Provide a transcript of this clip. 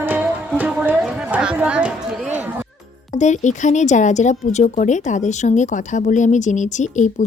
পুজো করে বাড়িতে যাবে। আমাদের এখানে যারা যারা পুজো করে তাদের সঙ্গে কথা বলে আমি জেনেছি এই পুজো।